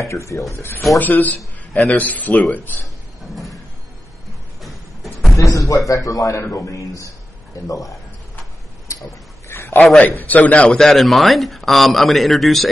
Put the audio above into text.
Vector fields. There's forces and there's fluids. This is what vector line integral means in the latter. Okay. All right, so now with that in mind, I'm going to introduce